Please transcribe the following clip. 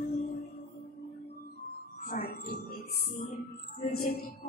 Try to exhale, reject.